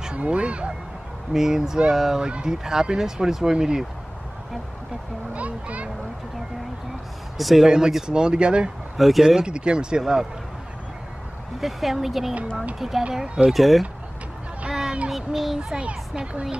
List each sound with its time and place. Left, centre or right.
0.1 s speech: right
1.3 s speech: centre
3.5 s speech: right
5.3 s a child's voice: right
7.3 s speech: centre
7.6 s speech: right
8.9 s speech: centre
9.4 s speech: right
11.6 s speech: centre
14.7 s a sound: centre
15.0 s speech: centre
15.8 s speech: right